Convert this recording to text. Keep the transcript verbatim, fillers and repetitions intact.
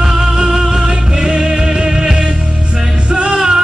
Che senso.